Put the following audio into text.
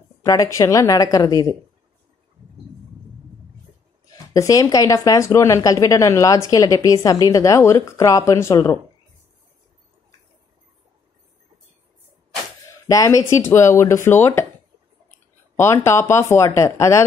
ப்ரொடக்ஷனில் நடக்கிறது இது. The same kind of plants grown and cultivated on large scale at a place அப்படின்றத ஒரு கிராப்னு சொல்கிறோம். Damage seed would float on top of water. அதாவது